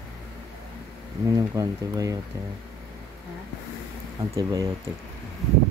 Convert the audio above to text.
Minom ko antibiotic. Ha? Antibiotic.